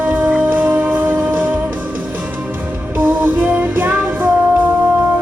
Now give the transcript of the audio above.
Uwielbiam.